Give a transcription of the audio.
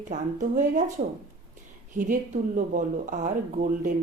ক্লান্ত হয়ে গেছো? হীরের তুল্য বলো আর গোল্ডেন।